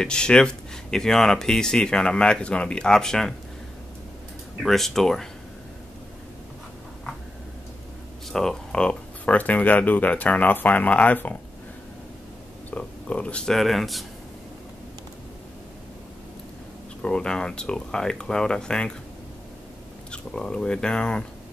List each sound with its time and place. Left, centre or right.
0.0 s speech: centre
4.6 s speech: centre
8.3 s speech: centre
12.7 s speech: centre
17.0 s speech: centre
20.1 s speech: centre